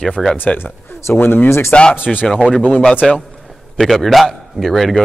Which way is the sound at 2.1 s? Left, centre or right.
Centre.